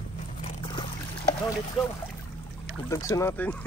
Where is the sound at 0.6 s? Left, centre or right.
Centre.